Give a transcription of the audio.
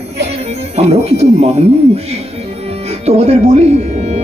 আমরাও কিন্তু মানুষ। তোমাদের বলি,